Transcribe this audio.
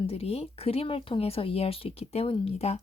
들이 그림을 통해서 이해할 수 있기 때문입니다.